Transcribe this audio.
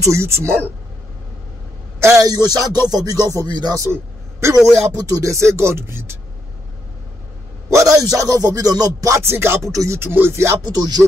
To you tomorrow. You go shout, "God forbid, God forbid." That's so. People wey happen to, they say God forbid. Whether you shout God forbid or not, bad thing can happen to you tomorrow. If it happen to Job.